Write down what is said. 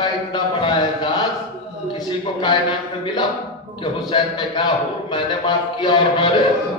इतना बड़ा एजाज किसी को कायनात में मिला कि हुसैन ने कहा हूर मैंने माफ किया और मैंने।